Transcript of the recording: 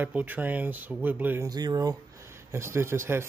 Hypotrans, Wiblet, and Zero, and Stitch's Hat.